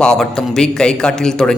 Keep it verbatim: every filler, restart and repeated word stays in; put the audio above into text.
மாவட்டம் வி கைகாட்டில் தொடங்கி.